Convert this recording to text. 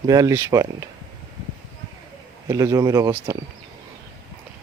42 point হলো জমির অবস্থান।